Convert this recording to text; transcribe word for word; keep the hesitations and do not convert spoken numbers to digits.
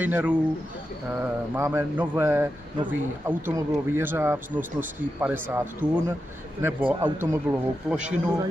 Kontejnerů, máme nové, nový automobilový jeřáb s nosností padesát tun nebo automobilovou plošinu.